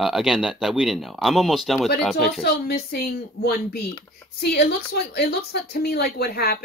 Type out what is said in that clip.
Again, that we didn't know. I'm almost done with But it's pictures. Also missing one beat. See, it looks like to me like what happened.